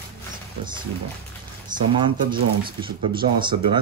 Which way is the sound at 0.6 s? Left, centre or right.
Centre.